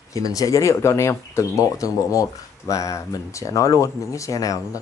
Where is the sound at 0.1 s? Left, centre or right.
Left.